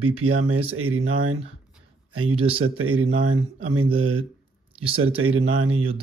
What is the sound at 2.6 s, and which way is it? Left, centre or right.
Speech, right.